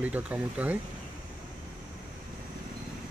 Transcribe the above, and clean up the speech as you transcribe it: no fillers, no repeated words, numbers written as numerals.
का काम होता है।